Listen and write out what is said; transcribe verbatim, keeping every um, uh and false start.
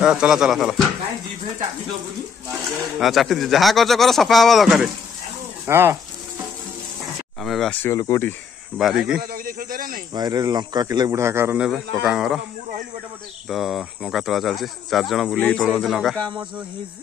ଚଲ ଚଲ ଚଲ। ହଁ, ଚାଟି ଯାହା କରୁଛ କର, ସଫା ହବା ଦରକାର। ହଁ, ଆମେ ଏବେ ଆସିଗଲୁ କୋଉଠି? ବାରିକି। ବାରିରେ ଲଙ୍କା କିଲେ ବୁଢା କାର ନେବେ କକାଙ୍କର। ତ ଲଙ୍କା ତୋଳା ଚାଲିଛି, ଚାରି ଜଣ ବୁଲିକି ତୋଳନ୍ତି ଲଙ୍କା।